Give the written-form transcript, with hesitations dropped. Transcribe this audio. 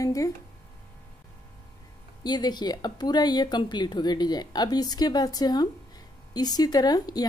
ये देखिए अब पूरा ये कंप्लीट हो गया डिजाइन। अब इसके बाद से हम इसी तरह।